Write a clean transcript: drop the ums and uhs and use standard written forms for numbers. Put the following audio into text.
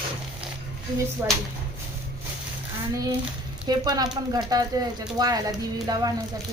20वाली. आणि हे पण आपण घटाच्या ह्याच्यात वाहायला, देवीला वाहण्यासाठी.